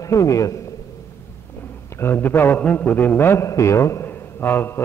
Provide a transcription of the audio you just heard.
Simultaneous development within that field of